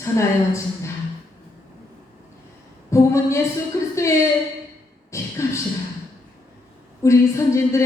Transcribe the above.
전하여진다. 복음은 예수 그리스도의 피값이라. 우리 선진들의